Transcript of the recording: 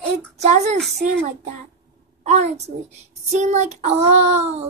It doesn't seem like that. Honestly, it seemed like, oh,